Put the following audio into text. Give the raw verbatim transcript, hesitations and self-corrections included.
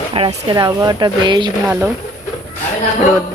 আর আজকের আবহাওয়াটা বেশ ভালো, রোদ।